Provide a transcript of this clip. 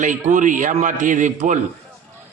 கூறி ஏமாற்றியதைப் போல்.